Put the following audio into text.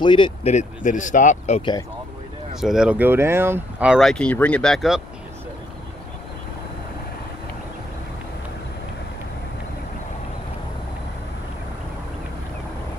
Completed? Did it stop? Okay. It's all the way down. So that'll go down. All right, can you bring it back up? Yes, sir.